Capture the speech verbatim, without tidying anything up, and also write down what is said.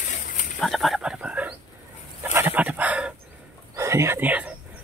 Dapa, dapa, dapa, dapa. Dapa, dapa, dapa. Ingat, ingat.